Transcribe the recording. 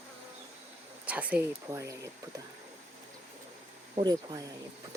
자세히 보아야 예쁘다. 오래 보아야 예쁘다.